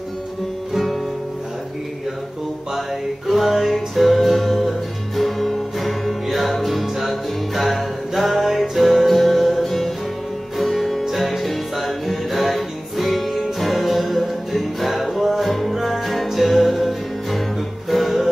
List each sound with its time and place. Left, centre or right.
3.3 s music: centre